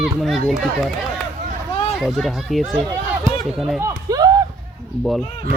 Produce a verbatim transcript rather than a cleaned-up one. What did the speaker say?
মানে গোলকিপার সজোরে হাঁকিয়েছে, সেখানে বল।